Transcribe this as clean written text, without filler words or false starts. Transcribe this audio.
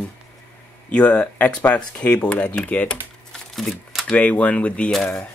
Your Xbox cable that you get, the gray one with the